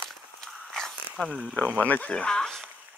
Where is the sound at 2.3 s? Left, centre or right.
Centre.